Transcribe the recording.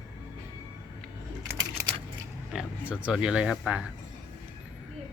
เนี่ยสดๆอยู่เลยครับปลา